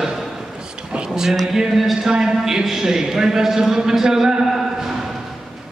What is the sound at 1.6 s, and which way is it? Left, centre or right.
A man's voice, centre.